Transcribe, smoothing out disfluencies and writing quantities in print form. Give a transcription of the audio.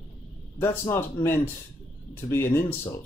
That's not meant to be an insult.